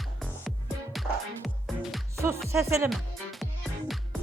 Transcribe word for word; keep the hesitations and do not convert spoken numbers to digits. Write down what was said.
Sus, səs eləmə.